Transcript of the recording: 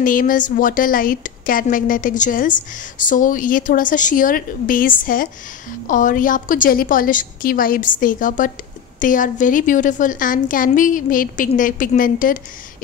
Name is Waterlite cat magnetic gels. So ये थोड़ा सा शीयर बेस है और ये आपको जेली पॉलिश की वाइब्स देगा, but they are very beautiful and can be made pigmented.